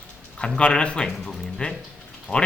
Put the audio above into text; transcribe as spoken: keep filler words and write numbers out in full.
간과를 할 수가 있는 부분인데.